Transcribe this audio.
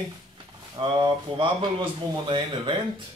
Povabili vas bomo na en event.